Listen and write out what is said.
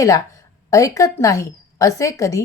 ऐकत नाही असे कधी.